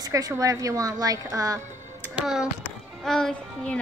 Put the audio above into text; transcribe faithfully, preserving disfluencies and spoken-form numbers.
Description whatever you want, like, uh, oh, oh, you know.